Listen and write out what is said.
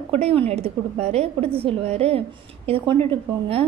குடை ஒன்று எடுத்து கொடுப்பாரு. கொடுத்து சொல்லுவார், இதை கொண்டுட்டு போங்க.